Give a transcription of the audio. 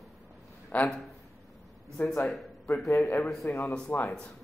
And since I prepared everything on the slides,